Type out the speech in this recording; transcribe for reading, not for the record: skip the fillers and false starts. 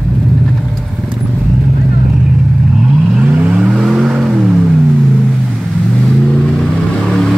(no speech)